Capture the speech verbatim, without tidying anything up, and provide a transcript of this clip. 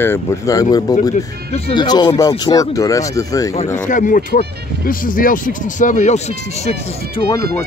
Yeah, but, no, but, but, but This is it's all about torque, though. That's right. the thing, right. You know. This got more torque. This is the L sixty-seven. The L sixty-six is the two hundred horse.